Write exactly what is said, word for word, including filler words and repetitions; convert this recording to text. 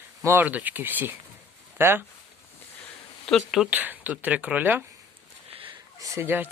Мордочки всі. Та? Тут, тут, тут три кроля сидять.